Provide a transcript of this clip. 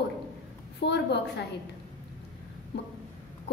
4 box आहेत. मग.